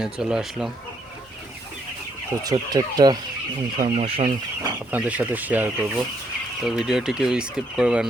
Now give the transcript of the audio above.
চলে আসলাম। তো ছোট্ট একটা ইনফরমেশন আপনাদের সাথে শেয়ার করব। তো ভিডিওটি কেউ স্কিপ করবেন।